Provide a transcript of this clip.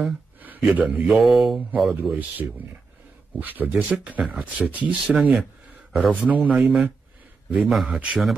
Jeden jo, ale druhý silně. Už tvrdě řekne a třetí si na ně rovnou najme vymahače nebo